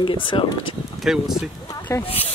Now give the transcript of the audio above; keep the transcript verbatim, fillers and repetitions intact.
Get soaked. Okay, we'll see. Okay.